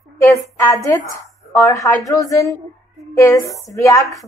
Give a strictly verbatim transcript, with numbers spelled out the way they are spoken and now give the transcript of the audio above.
is added or hydrogen is react.